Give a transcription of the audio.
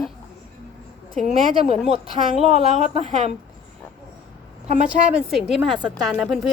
ถึงแม้จะเหมือนหมดทางรอดแล้วก็ตาม ธรรมชาติเป็นสิ่งที่มหัศจรรย์นะเพื่อนๆ